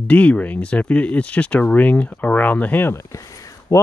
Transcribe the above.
D-rings. It's just a ring around the hammock. Well,